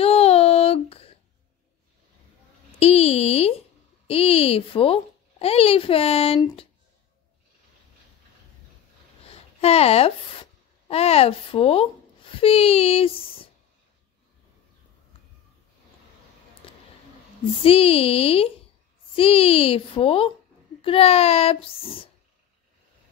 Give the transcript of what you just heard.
Dog. E, E for elephant. F, F for fish. G, G for grapes.